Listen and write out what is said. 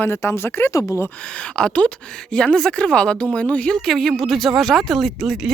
Мене там закрито було, а тут я не закривала. Думаю, ну гілки їм будуть заважати.